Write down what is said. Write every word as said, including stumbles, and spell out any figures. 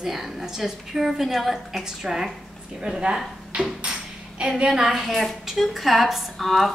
In. That's just pure vanilla extract. Let's get rid of that. And then I have two cups of